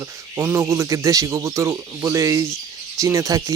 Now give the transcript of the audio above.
অন্যগুলোকে দেশি কবুতর বলেই চিনে থাকি।